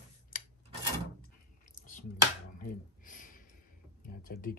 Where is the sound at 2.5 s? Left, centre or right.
Left.